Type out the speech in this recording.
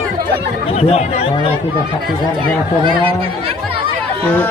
Ya, kalau kita saksikan saudara-saudara.